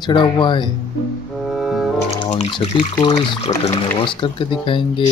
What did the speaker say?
चढ़ा हुआ है। वाह, इन सभी को इस बटन में वॉश करके दिखाएंगे।